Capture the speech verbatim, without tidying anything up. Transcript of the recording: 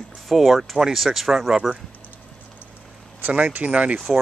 Four twenty-six front rubber. It's a nineteen ninety-four.